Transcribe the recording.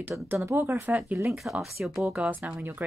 You've done the Borgar effect, you link that off, so your Borgar's now in your